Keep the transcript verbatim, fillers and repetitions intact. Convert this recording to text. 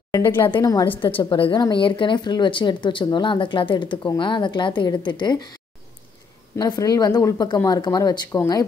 ரெண்டு கிளாத்தையும் நம்ம மடிச்சு தைச்ச பிறகு நம்ம ஏற்கனவே ஃப்ரில் வச்சு எடுத்து வச்சிருந்தோம்ல, அந்த கிளாத்தை எடுத்துக்கோங்க. அந்த கிளாத்தை எடுத்துட்டு இந்த மாதிரி ஃப்ரில் வந்து உள்பக்கமாக இருக்க மாதிரி வச்சுக்கோங்க.